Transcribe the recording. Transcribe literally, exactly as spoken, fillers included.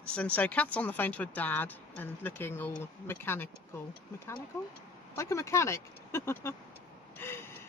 And so Kath's on the phone to her dad and looking all mechanical. Mechanical? Like a mechanic.